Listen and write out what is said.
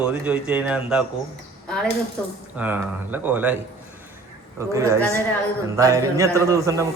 ചോദ്യം ചോദിച്ചു കഴിഞ്ഞാൽ എന്താക്കും? ആളെ നിർത്തും. ആ, നല്ല കോലായി. ഓക്കെ, എന്തായാലും ഇനി എത്ര ദിവസം നമുക്ക്?